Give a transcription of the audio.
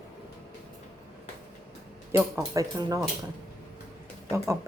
ยกออกไปข้างนอกค่ะ ยกออก